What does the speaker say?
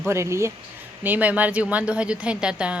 ભરેલી એ ને એમાંય મારે જેવું માંદો હાજુ થાય ને ત્યાં.